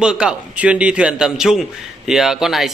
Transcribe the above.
Cộng chuyên đi thuyền tầm trung. Thì con này.